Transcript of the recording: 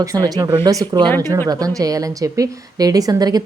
పక్షంలో వచ్చినప్పుడు రెండో శుక్రవారం వచ్చినప్పుడు వ్రతం చేయాలని చెప్పి లేడీస్ అందరికీ.